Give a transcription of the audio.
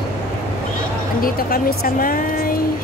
Andito kami sa may